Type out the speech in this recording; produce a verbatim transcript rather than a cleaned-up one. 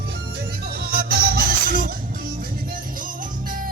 వెలివాడల మనుషులు అంటూ వెలివేస్తూ ఉంటే.